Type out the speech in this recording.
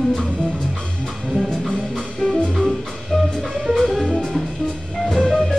(no speech)